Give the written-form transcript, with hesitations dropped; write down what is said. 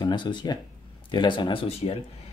Zona social. Entonces la zona social